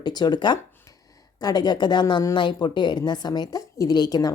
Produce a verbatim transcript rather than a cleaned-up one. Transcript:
പൊട്ടിച്ചു കൊടുക്കാം. കടുകൊക്കെ ഇതാ നന്നായി പൊട്ടി വരുന്ന സമയത്ത് ഇതിലേക്ക്.